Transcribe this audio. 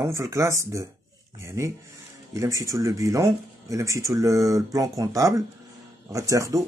في ال classe 2. يعني الا مشيتو le bilan، الا مشيتو لل plan comptable، غتاخدو.